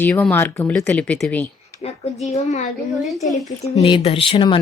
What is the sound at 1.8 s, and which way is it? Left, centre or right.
Speech, left.